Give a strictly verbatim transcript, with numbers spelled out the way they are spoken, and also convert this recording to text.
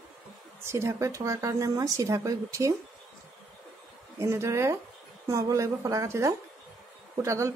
চিধাকৈ থকাৰ কাৰণে মই চিধাকৈ গুঠিম। এনেদৰে সোমাব লাগিব শলা কাঠিডাল, সূতাডাল।